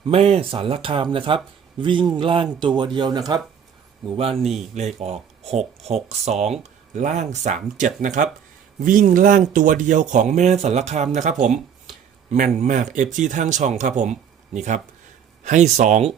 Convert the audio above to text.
แม่สารคามนะครับ วิ่งล่างตัวเดียวนะครับ หมู่บ้านนี้เลขออก 662 ล่าง 37 นะครับ วิ่งล่างตัวเดียวของแม่สารคามนะครับผม แม่นมาก FC ทางช่องครับผมนี่ครับ ให้ 2